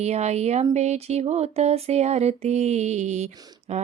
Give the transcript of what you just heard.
आई अंबेची होत से आरती.